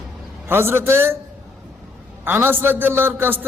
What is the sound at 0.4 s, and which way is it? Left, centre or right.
Speech, right.